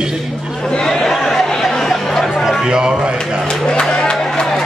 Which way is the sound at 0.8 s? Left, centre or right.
Centre.